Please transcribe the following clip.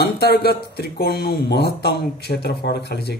અંતર્ગત ત્રિકોણનું મહત્તમ ક્ષેત્રફળ ખાલી જગ્યા.